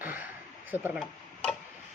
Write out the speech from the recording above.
Super മണം.